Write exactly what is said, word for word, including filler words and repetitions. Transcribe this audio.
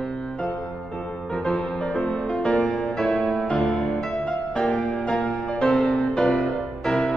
(no speech)